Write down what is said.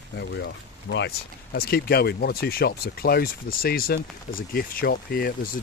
There we are. Right, let's keep going. One or two shops are closed for the season. There's a gift shop here. There's a